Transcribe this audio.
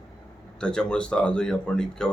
त्याच्यामुळेच तर आजही आपण इतक्या.